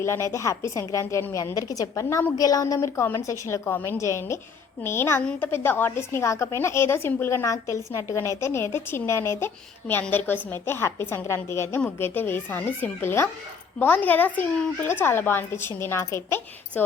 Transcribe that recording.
ఇలానైతే happy Sankranti అని మీ అందరికీ చెప్పాను. నా ముగ్గు ఎలా ఉందో మీరు కామెంట్ సెక్షన్లో కామెంట్ చేయండి. నేను అంత పెద్ద ఆర్టిస్ట్ని కాకపోయినా ఏదో సింపుల్గా నాకు తెలిసినట్టుగానైతే నేనైతే చిన్ననైతే మీ అందరి కోసం అయితే హ్యాపీ సంక్రాంతికి అయితే ముగ్గు అయితే వేసాను. సింపుల్గా బాగుంది కదా, సింపుల్గా చాలా బాగా అనిపించింది నాకైతే. సో.